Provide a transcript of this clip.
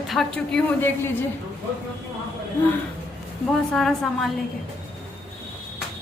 थक चुकी हूँ, देख लीजिए बहुत सारा सामान लेके।